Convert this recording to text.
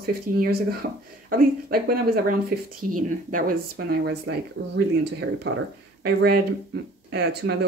15 years ago. At least, like when I was around 15, that was when I was like really into Harry Potter. I read to my little